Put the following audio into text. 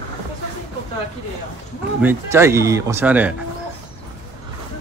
めっちゃいい、おしゃれ。